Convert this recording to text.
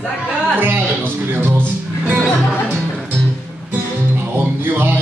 Правильно, склероз. А он не.